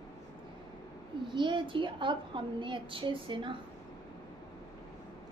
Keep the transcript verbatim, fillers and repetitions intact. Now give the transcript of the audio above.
ये जी अब हमने अच्छे से ना।